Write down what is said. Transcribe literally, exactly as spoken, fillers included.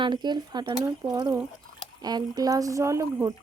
নারকেল ফাটানোর পরও এক গ্লাস জলও ভর্তি।